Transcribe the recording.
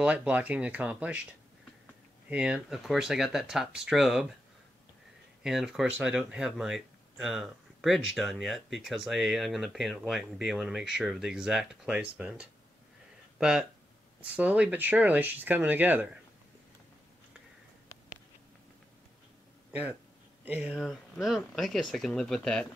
Light blocking accomplished. And of course I got that top strobe. And of course I don't have my bridge done yet because A, I'm going to paint it white, and B, I want to make sure of the exact placement. But slowly but surely she's coming together. Yeah, no, I guess I can live with that.